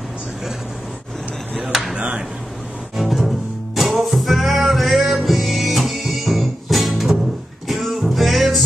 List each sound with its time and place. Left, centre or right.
1.5 s speech: centre
2.0 s speech: centre
3.0 s music: centre